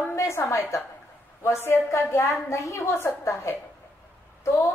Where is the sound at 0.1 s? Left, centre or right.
Left.